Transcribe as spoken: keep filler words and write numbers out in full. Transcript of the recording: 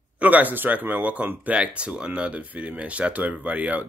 Hello guys, it's Striker, man. Welcome back to another video, man. Shout out to everybody out